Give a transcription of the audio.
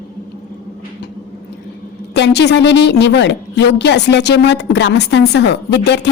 त्यांची झालेली निवड योग्य असल्याचे मत ग्रामस्थांसह विद्यार्थ्यांनी.